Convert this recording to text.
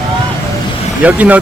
여긴.